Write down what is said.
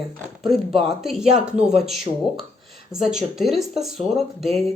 Придбати як новачок за 449.